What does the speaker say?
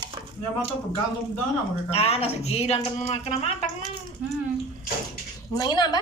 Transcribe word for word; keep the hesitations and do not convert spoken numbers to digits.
Nya mata pegandum dana maka. Ah, nasa gilang kan mga kanamatak man. Hmm. Nangina ba?